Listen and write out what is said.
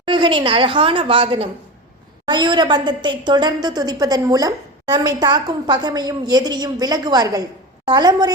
முருகனின் அழகான வாகனம் மயூர பந்தத்தை தொடர்ந்து துதிப்பதன் மூலம் நம்மை தாக்கும் பகைமையும் எதிரியும் விலகுவார்கள். தலைமுறை.